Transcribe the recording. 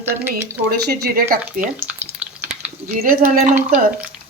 तर मी थोडेसे जिरे टाकते. जिरे झाल्यानंतर.